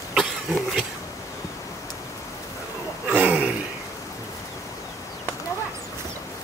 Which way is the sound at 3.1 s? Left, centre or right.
Right.